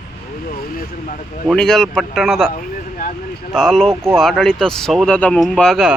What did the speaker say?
ಕುಣಿಗಲ್ ಪಟ್ಟಣದ ತಾಲೂಕು ಆಡಳಿತ ಸೌಧದ ಮುಂಭಾಗ.